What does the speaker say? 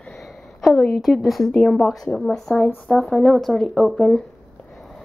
Hello YouTube, this is the unboxing of my science stuff. I know it's already open.